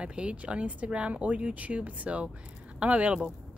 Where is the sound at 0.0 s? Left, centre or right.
Centre.